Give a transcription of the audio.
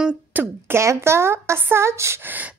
together as such.